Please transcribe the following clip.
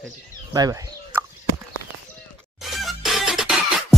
Bye bye.